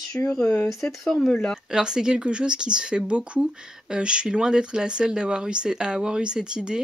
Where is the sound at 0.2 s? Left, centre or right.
Left.